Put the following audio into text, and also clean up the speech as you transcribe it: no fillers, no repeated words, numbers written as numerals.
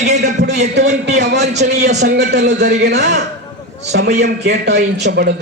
జరిగేటప్పుడు ఎటువంటి అవాంఛనీయ సంఘటనలు జరిగినా సమయం కేటాయించబడదు.